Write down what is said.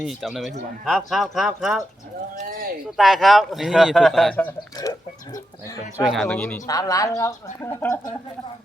นี่จำได้ไหมพี่วัน ครับครับครับครับ สู้ตายครับ นี่สุดตาย หลายคนช่วยงานตรงนี้นี่ 3 ล้านครับ